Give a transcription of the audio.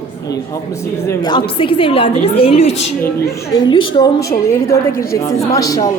Hayır, 68'de evlendik. 68 evlendiniz, 53. 53. 53 dolmuş oluyor. 54'e gireceksiniz maşallah.